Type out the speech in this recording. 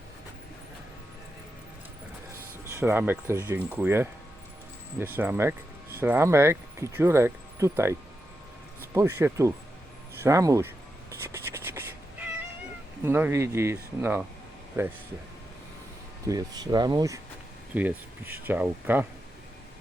Szramek też dziękuję. Nie Szramek? Szramek, kiciurek, tutaj. Spójrz się tu. Szramuś. Kić, kić, kić, kić. No widzisz, no wreszcie. Tu jest Szramuś, tu jest piszczałka.